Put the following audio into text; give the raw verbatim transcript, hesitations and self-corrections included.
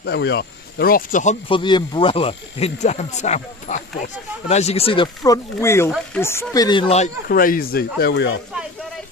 There we are. They're off to hunt for the umbrella in downtown Paphos. And as you can see, the front wheel is spinning like crazy. There we are.